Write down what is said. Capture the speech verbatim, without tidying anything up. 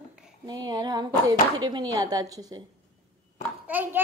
नहीं यार, हमको तो A B C D भी नहीं आता अच्छे से।